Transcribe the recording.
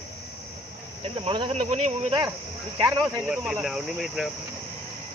त्यांचा माणूस असेल ना कोणी उमेदवार? मी चार नाव सांगितले तुम्हाला. नाव नाही माहित ना.